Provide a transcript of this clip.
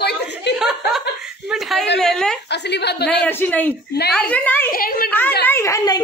मिठाई ले ले। असली बात नहीं अर्शी नहीं, नहीं, अर्शी नहीं, एक मिनट नहीं बहन नहीं।